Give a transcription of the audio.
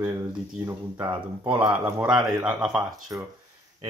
Il ditino puntato, un po' la morale la faccio.